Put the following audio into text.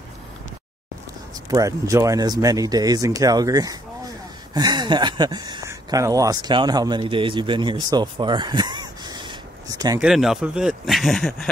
It's Brett enjoying his many days in Calgary. Oh, yeah. Kind of lost count how many days you've been here so far. Just can't get enough of it.